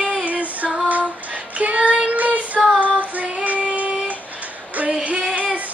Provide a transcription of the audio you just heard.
Song, killing me softly with his.